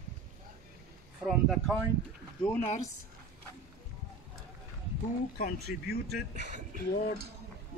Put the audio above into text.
From the kind donors who contributed toward.